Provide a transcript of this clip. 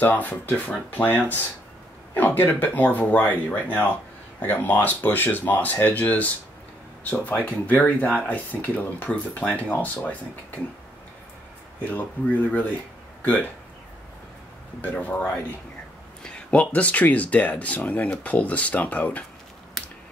Off of different plants, you know, get a bit more variety. Right now I got moss bushes, moss hedges. So if I can vary that, I think it'll improve the planting also. I think it'll look really, really good. A bit of variety here. Well, this tree is dead, so I'm going to pull the stump out.